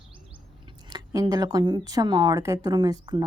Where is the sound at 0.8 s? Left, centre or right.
Centre.